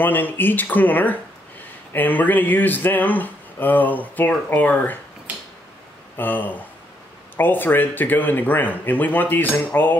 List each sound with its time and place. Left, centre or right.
0.0 s speech: left
6.1 s speech: left